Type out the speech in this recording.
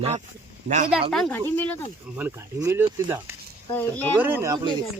ના. એ દાડ તને કાઢી મેલ્યો તને. મને કાઢી મેલ્યો સીધા. એટલે ખબર હે ને આપણે.